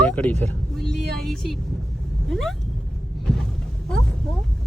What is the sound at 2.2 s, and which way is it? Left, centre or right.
Cat, centre.